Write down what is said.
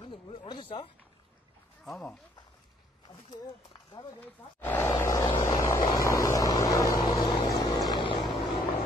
உடஞ்சிச்சா? ஆமா. அடிச்சு டேமேஜ் ஆயிடுச்சா?